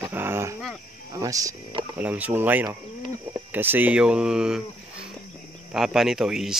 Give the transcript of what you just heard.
Napaka angas. Walang sungay, no? Kasi yung papa nito is